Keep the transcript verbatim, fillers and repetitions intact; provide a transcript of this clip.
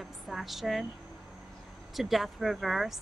Obsession to Death Reverse.